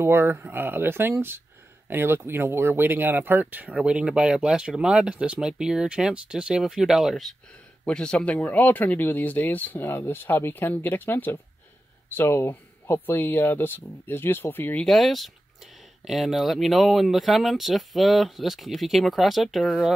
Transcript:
Or other things, and you're looking, you know, we're waiting on a part or waiting to buy a blaster to mod, this might be your chance to save a few dollars, which is something we're all trying to do these days. This hobby can get expensive. So hopefully this is useful for you guys. And let me know in the comments if you came across it or